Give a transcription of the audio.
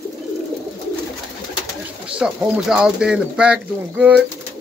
What's up? Homies out there in the back doing good.